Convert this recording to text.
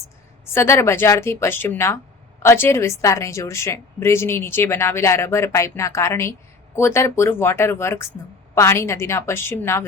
સદર બજારથી પશ્ચિમના અચેર વિસ્તારને જોડશે. બ્રિજની નીચે બનાવેલા રબર પાઇપના કારણે કોતરપુર વોટર વર્ક્સનું પાણી નદીના પશ્ચિમના